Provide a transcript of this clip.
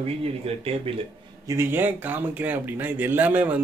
Video எடுக்கிற table. இது ஏன் காமிக்கிறேன் அப்படின்னா, இது எல்லாமே வந்து.